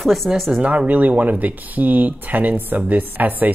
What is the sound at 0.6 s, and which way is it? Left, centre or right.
Speech, right.